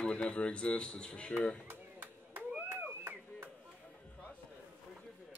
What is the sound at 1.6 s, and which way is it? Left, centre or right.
Chop, right.